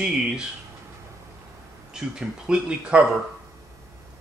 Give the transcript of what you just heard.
Cheese to completely cover.